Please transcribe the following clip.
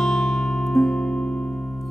(no speech)